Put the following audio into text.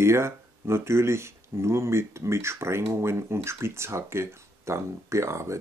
Der natürlich nur mit Sprengungen und Spitzhacke dann bearbeitet.